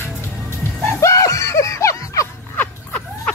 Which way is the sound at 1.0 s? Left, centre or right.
Left.